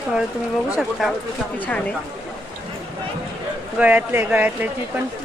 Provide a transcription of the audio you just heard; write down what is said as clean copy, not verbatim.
तुम्ही बघू शकता किती छान आहे. गळ्यातल्याची पण.